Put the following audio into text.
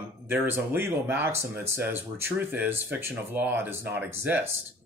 There is a legal maxim that says where truth is, fiction of law does not exist.